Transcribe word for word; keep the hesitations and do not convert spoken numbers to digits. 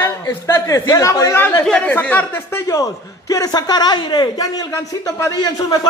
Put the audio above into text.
Está crecido. El abuelán quiere sacar destellos, quiere sacar aire. Ya ni el Gansito Padilla en sus mejores.